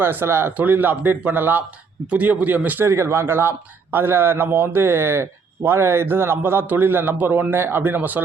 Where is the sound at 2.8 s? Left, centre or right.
Right.